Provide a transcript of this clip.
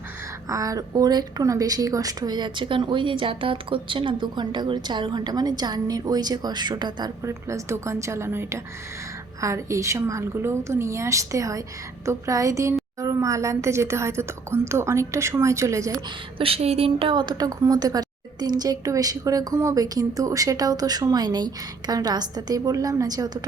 আর ওর একটু না বেশিই কষ্ট হয়ে যাচ্ছে, কারণ ওই যে যাতায়াত করছে না 2 ঘন্টা করে 4 ঘন্টা, মানে জার্নির ওই যে কষ্টটা, তারপরে প্লাস দোকান চালানো এটা, আর এইসব মালগুলোও তো নিয়ে আসতে হয়। তো প্রায় দিন ধরো মাল আনতে যেতে হয়, তো তখন তো অনেকটা সময় চলে যায়। তো সেই দিনটা অতটা ঘুমোতে পারে, দিন যে একটু বেশি করে ঘুমোবে কিন্তু সেটাও তো সময় নেই, কারণ রাস্তাতেই বললাম না যে অতটা।